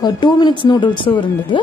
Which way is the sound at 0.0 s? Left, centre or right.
Centre.